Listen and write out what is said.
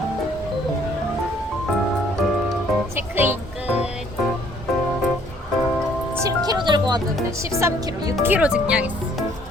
체크인 끝. 7kg 들고 왔는데 13kg, 6kg 증량했어.